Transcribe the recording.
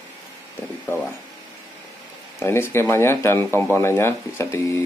Dari bawah. Nah, ini skemanya dan komponennya bisa di.